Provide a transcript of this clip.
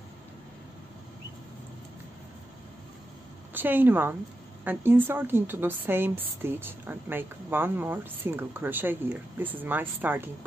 Chain 1 and insert into the same stitch and make one more single crochet here. This is my starting